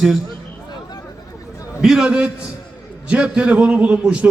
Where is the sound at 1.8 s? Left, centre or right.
Centre.